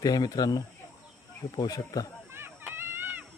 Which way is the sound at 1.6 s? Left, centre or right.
Left.